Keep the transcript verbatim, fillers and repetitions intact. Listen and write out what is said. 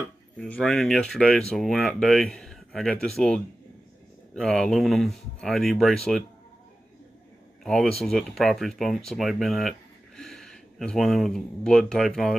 It was raining yesterday, so we went out today. I got this little uh, aluminum I D bracelet. All this was at the property somebody been at. It's one of them with blood type and all that.